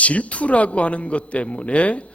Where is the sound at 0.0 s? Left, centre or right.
Left.